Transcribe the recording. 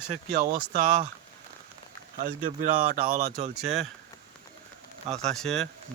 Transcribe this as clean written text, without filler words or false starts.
কি অবস্থা, আজকে বিরাট আওলা চলছে আকাশে।